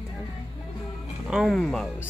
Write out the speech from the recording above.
Almost.